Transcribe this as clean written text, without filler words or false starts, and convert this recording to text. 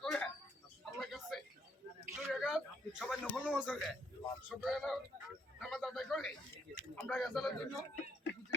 করে আল্লাহর কাছে দুই রাকাত সবাই নফল নামাজ করে শুকরানা নামাজ আদায় করে আমরা রেজাল্টের জন্য।